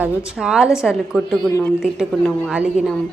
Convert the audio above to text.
చాలాసార్లు కొట్టుకున్నాం, తిట్టుకున్నాం, అలిగినాం.